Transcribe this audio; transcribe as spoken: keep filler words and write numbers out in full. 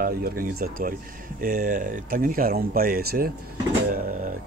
Gli organizzatori. Eh, il Tanganica era un paese eh,